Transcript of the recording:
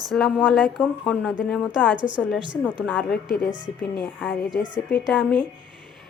আসসালামু আলাইকুম। অন্য দিনের মতো আজও চলে আসছি নতুন আরও একটি রেসিপি নিয়ে। আর এই রেসিপিটা আমি